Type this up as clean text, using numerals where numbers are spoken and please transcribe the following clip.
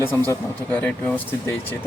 समजत नव्हतं का रेट व्यवस्थित द्यायचे.